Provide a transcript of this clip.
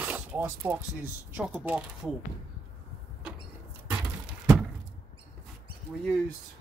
Ice box is chock-a-block full. We used